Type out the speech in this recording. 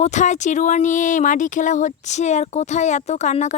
কোথায় চিরুয়া নিয়ে মাটি খেলা হচ্ছে আর কোথায় এত কান্নাকাটি।